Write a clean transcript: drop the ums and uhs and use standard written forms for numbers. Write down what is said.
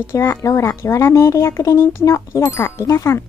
キュアローラ・キュアラメール役で人気の日高里菜さん。